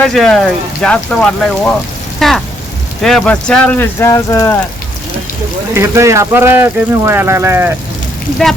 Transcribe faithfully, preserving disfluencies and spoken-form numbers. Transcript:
जास्त वाढलाय हो. हा. ते बस चार्ज चार्ज इथं व्यापार कमी व्हायला लागलाय. व्यापार.